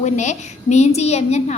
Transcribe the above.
ဝတ်နဲ့မင်းကြီးရဲ့မျက်နှာ